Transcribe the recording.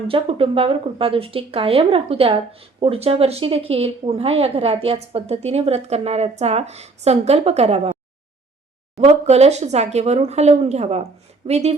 आमच्या कुटुंबावर कृपादृष्टी कायम राहू द्यात. पुढच्या वर्षी देखील पुन्हा या घरात याच पद्धतीने व्रत करणाऱ्याचा संकल्प करावा व कलश जागेवरून हलवून घ्यावा. विधी.